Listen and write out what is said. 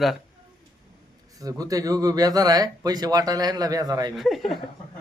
गुते घेऊ घेऊ बेजार आहे, पैसे वाटायला ह्यांना बेजार आहे मी.